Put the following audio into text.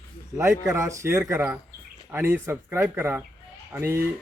Like करा, share करा आणि सबस्क्राईब करा आणि.